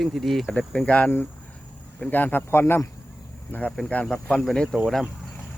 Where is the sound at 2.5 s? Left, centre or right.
Left.